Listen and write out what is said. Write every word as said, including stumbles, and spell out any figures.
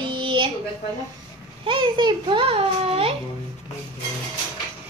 Sugat pala. Hey, say bye! Bye. Bye.